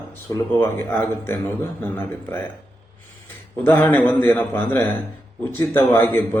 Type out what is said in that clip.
ಸುಲಭವಾಗಿ ಆಗುತ್ತೆ ಅನ್ನೋದು ನನ್ನ ಅಭಿಪ್ರಾಯ. ಉದಾಹರಣೆ ಒಂದು ಏನಪ್ಪ ಅಂದರೆ, ಉಚಿತವಾಗಿ.